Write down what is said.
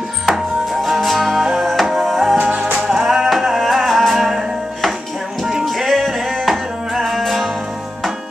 Right? Can we get it right?